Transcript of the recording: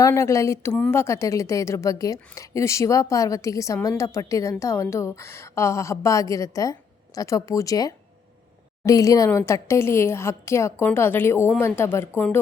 ಪುರಾಣಗಳಲ್ಲಿ ತುಂಬ ಕತೆಗಳಿದೆ ಇದ್ರ ಬಗ್ಗೆ. ಇದು ಶಿವ ಪಾರ್ವತಿಗೆ ಸಂಬಂಧಪಟ್ಟಿದಂಥ ಒಂದು ಹಬ್ಬ ಆಗಿರುತ್ತೆ ಅಥವಾ ಪೂಜೆ. ಇಲ್ಲಿ ನಾನು ಒಂದು ತಟ್ಟೆಯಲ್ಲಿ ಅಕ್ಕಿ ಹಾಕ್ಕೊಂಡು ಅದರಲ್ಲಿ ಓಂ ಅಂತ ಬರ್ಕೊಂಡು.